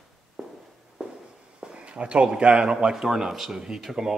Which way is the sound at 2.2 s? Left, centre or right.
Right.